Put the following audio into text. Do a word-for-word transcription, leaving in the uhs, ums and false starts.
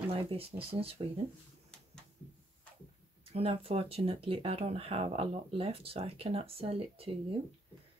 My business in Sweden. And unfortunately I don't have a lot left, so I cannot sell it to you.